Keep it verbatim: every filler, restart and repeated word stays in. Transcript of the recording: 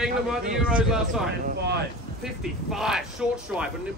England were at the Euros last night. Five. fifty-five, short stripe, and